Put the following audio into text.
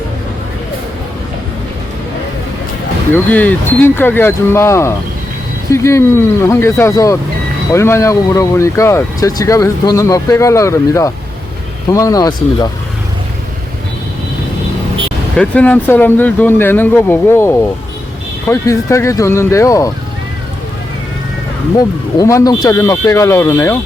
여기 튀김 가게 아줌마 튀김 한 개 사서 얼마냐고 물어보니까 제 지갑에서 돈을 막 빼갈라 그럽니다. 도망 나왔습니다. 베트남 사람들 돈 내는 거 보고 거의 비슷하게 줬는데요. 뭐 5만 동짜리 막 빼갈라 그러네요.